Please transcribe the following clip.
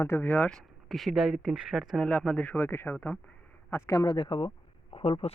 Viewers, কৃষি diary 360 চ্যানেলে আপনাদের সবাইকে স্বাগতম। আজকে আমরা দেখাবো খোল।